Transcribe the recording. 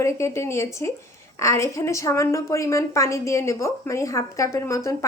করে কেটে নিয়েছি। আর এখানে সামান্য পরিমাণ পানি দিয়ে নেব, মানে হাফ কাপের মতন।